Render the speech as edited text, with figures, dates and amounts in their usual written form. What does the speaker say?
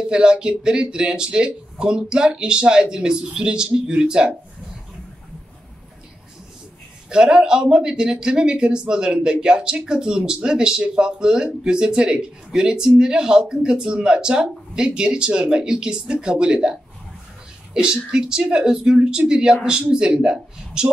Felaketlere dirençli konutlar inşa edilmesi sürecini yürüten, karar alma ve denetleme mekanizmalarında gerçek katılımcılığı ve şeffaflığı gözeterek yönetimleri halkın katılımını açan ve geri çağırma ilkesini kabul eden, eşitlikçi ve özgürlükçü bir yaklaşım üzerinden çok